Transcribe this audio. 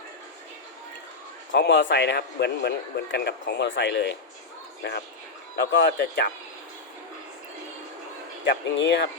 ของมอเตอร์ไซค์นะครับ เหมือนกันกับของมอเตอร์ไซค์เลย นะครับ แล้วก็จะจับ อย่างนี้นะครับ